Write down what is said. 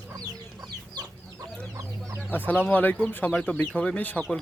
আসসালামু আলাইকুম সম্মানিত বৃক্ষপ্রেমী সকল।